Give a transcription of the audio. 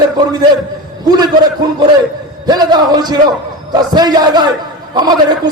কর্মীদের গুলি করে খুন করে ফেলে দেওয়া হয়েছিল। তা সেই জায়গায় আমাদের 21।